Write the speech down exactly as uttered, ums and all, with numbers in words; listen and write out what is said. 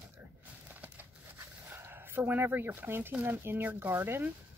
For whenever you're planting them in your garden.